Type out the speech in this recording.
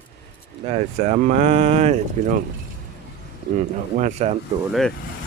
ได้สามไม้พี่น้อง ออกมาสามตัวเลย